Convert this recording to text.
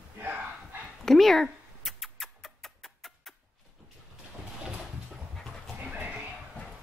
Yeah. Come here. Hey, baby.